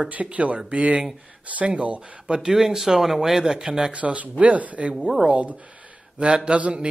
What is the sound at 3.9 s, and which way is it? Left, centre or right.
Speech, right.